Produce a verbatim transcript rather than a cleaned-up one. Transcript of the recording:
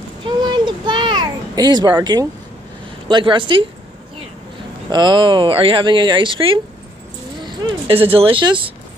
I want the bird. He's barking. Like Rusty? Yeah. Oh, are you having any ice cream? Mm-hmm. Is it delicious?